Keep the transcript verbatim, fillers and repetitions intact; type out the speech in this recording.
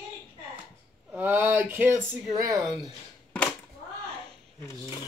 I can't stick around. Why?